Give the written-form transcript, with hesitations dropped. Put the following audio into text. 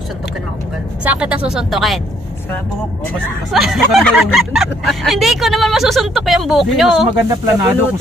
Suntukin mo ako ganun. Saan kita susuntukin? Sa buhok. Oh, mas maganda yung Hindi ko naman masusuntok yung buhok nyo. Hindi, mas maganda planado kung